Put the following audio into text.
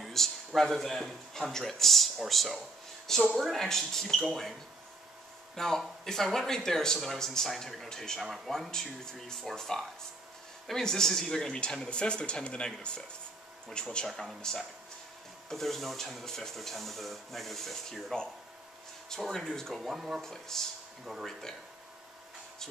Rather than hundredths or so. So we're going to actually keep going. Now, if I went right there so that I was in scientific notation, I went 1, 2, 3, 4, 5. That means this is either going to be 10 to the fifth or 10 to the negative fifth, which we'll check on in a second. But there's no 10 to the fifth or 10 to the negative fifth here at all. So what we're going to do is go one more place and go to right there. So